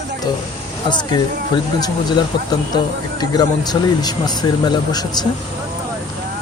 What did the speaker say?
তো আজকে ফরিদগঞ্জ উপজেলার প্রত্যন্ত একটি গ্রাম অঞ্চলে ইলিশ মাছের মেলা বসেছে।